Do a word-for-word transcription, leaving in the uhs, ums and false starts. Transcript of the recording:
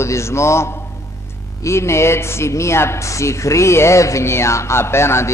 Βουδισμό είναι έτσι μία ψυχρή εύνοια απέναντι.